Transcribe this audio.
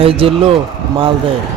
এই জেল্লো মাল দে।